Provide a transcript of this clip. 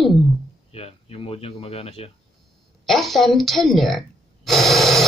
Yan, yung mode niya gumagana siya. FM tuner.